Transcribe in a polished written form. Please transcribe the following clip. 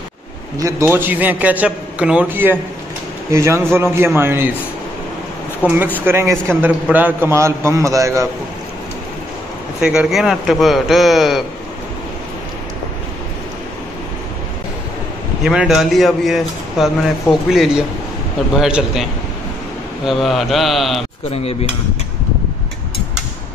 ये दो चीज़ें हैं, केचप कनौर की है, ये यंग्स वालों की है मायोनीज़। इसको मिक्स करेंगे, इसके अंदर बड़ा कमाल बम मज़ा आएगा आपको। ऐसे करके ना टप टप। ये मैंने डाल लिया, अब ये साथ मैंने फोक भी ले लिया और बाहर चलते हैं। करेंगे अभी हम।